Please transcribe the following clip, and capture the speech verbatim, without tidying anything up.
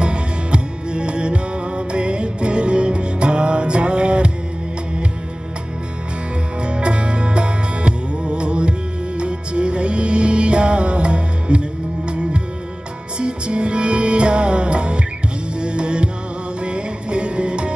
अंगना में फिर आजा रे। ओरी चिड़ैया नन्ही सी चिड़िया, अंगना में फिर।